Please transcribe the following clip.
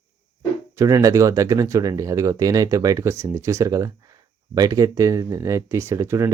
చూడండి, అదిగో దగ్గర నుంచి చూడండి, అదిగో తేనె అయితే బయటకు వస్తుంది. చూసారు కదా, బయటకైతే తీసాడు చూడండి.